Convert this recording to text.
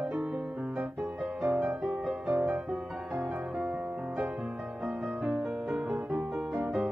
(no speech)